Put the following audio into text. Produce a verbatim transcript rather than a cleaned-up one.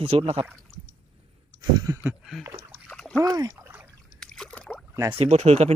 ที่สุดแล้วครับ เฮ้ย น่าสิบ่ถือครับพี่